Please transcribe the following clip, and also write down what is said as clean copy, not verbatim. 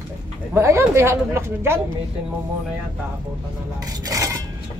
Ayan, may hollow blocks na dyan. Gamitin mo muna yan, takutan na lang.